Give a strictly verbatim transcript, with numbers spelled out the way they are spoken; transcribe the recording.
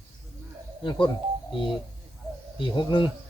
ยังพ้นปี ปีหกหนึ่ง